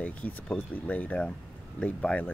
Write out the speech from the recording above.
He supposedly laid Violet.